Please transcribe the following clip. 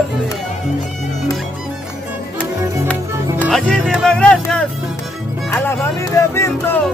Muchísimas gracias a la familia Pinto.